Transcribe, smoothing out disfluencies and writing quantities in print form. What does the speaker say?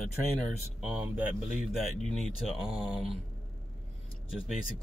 The trainers that believe that you need to just basically.